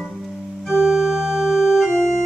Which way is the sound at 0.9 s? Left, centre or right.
Centre.